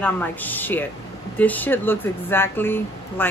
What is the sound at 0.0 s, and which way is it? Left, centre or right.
A woman's voice, centre.